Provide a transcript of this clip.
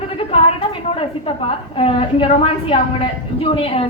அதுக்கு காரணம் என்னோட சித்தப்பா. இங்க ரொமான்சி அவங்களோட ஜூனியர்.